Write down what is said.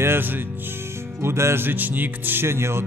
Wierzyć, uderzyć nikt się nie.